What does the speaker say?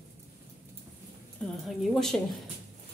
Hung your washing.